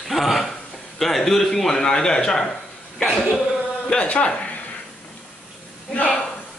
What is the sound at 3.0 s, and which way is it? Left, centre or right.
Speech, centre.